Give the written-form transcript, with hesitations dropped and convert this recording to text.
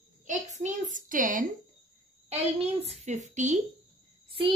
X means 10, L means 50, C